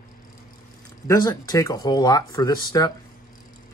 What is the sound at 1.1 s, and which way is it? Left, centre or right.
Speech, centre.